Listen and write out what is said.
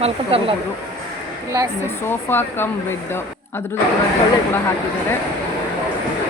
ಮಲ್ಕೊತಾರಲ್ಲ ಅದು. Sofa cum bed, ಅದ್ರದ್ದು ಕೂಡ ಡೆಮೋ ಕೂಡ ಹಾಕಿದ್ದಾರೆ.